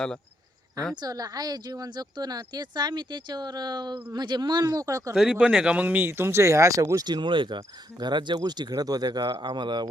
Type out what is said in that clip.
आला. आमचं आहे जीवन जगतो ना, तेच आम्ही त्याच्यावर म्हणजे मन मोकळं करतो. तरी पण आहे का मग मी तुमच्या ह्या अशा गोष्टींमुळे आहे का घरात ज्या गोष्टी घडत होत्या का आम्हाला?